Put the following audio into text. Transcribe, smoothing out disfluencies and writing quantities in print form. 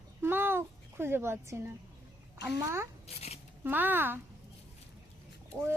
মাও খুঁজে পাচ্ছি না। আম্মা, মা।